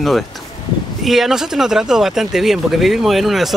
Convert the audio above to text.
De esto. Y a nosotros nos trató bastante bien porque vivimos en una zona.